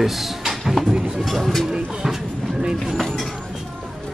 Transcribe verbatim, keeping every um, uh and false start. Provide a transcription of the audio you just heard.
This. Village, ito ang village. ninety-nine.